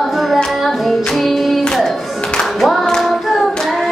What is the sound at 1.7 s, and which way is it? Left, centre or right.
Music, centre.